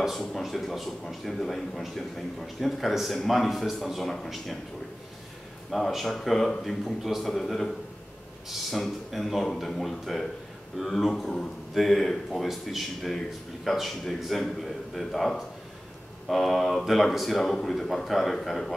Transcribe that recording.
Subconștient la subconștient, de la inconștient la inconștient, care se manifestă în zona conștientului. Da? Așa că, din punctul ăsta de vedere, sunt enorm de multe lucruri de povestit și de explicat și de exemple de dat. De la găsirea locului de parcare, care poate